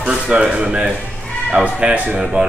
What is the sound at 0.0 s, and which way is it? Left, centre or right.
Speech, centre.